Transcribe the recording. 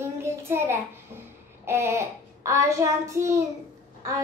İngiltere, Arjantin.